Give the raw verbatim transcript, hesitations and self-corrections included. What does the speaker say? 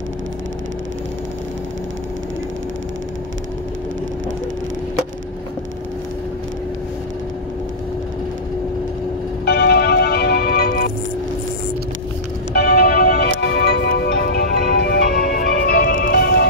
(no speech)